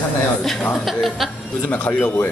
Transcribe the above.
하네요. 요즘에 하는데 요즘에 가려고 해.